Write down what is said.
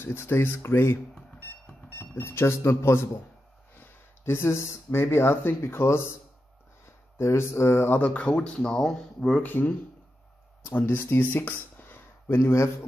It stays gray. It's just not possible. This is maybe, I think, because there's other code now working on this D6. When you have